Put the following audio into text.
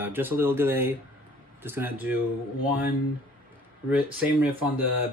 Just a little delay. Just gonna do one same riff on the